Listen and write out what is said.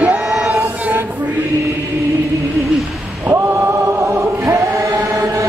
Yes, and free. Oh, Canada.